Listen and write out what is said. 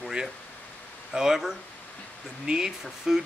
For you. However, the need for food